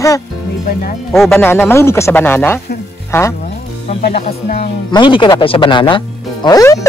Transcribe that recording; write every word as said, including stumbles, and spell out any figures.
Ha? May banana. Oh, banana. Mahilig ka sa banana? Ha? Wow. Pampalakas ng... Mahilig ka tatay sa banana? Oh!